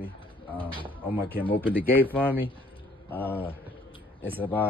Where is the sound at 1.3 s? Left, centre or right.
Centre.